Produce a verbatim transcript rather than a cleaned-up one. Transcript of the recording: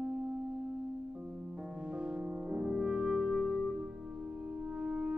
(no speech)